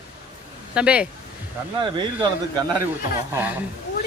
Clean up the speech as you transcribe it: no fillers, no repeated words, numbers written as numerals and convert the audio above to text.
தம்பி. கண்ணாடி, வெயில் காலத்துக்கு கண்ணாடி கொடுத்தோமா?